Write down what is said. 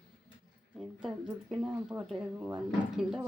ఎంత దులిపినా పోలేదు, అన్నీ కింద.